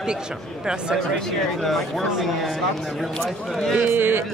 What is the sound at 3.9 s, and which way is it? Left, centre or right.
Speech, right.